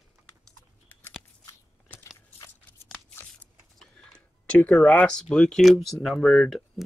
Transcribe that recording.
Tuukka Rask, Blue Cubes, numbered